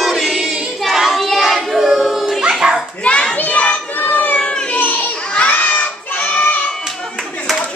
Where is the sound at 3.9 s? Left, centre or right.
Left.